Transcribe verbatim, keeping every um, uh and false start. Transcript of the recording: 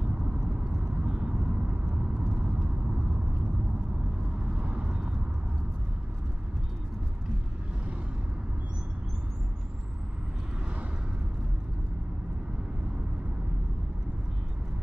(no speech)